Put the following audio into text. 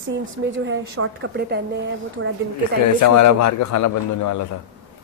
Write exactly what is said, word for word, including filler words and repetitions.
Scenes में जो है शॉर्ट कपड़े पहनने हैं, वो थोड़ा दिन के टाइम में। हमारा बाहर का खाना बंद होने वाला था।